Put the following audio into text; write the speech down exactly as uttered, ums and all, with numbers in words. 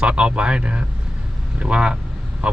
Source off ไว้นะฮะ หรือว่า